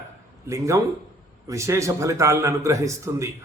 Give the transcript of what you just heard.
లింగం విశేష ఫలితాలను అనుగ్రహిస్తుంది.